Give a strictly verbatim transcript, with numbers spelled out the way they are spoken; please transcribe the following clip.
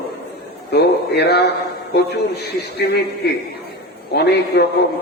তো এরা প্রচুর সিস্টেমিক অনেক রকম।